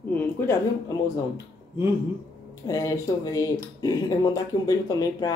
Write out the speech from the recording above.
Cuidado, viu, amorzão? Uhum. É, deixa eu ver. Eu vou mandar aqui um beijo também pra